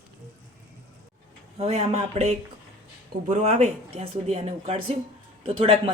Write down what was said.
હવે આમાં આપણે એક ઉભરો આવે ત્યાં સુધી આને ઉકાળશું. તો થોડાક.